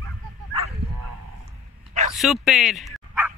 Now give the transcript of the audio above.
Super.